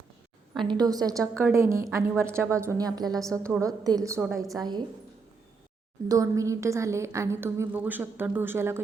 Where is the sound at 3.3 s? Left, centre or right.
Centre.